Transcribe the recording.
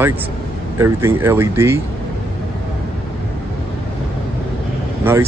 Lights, everything LED. Nice.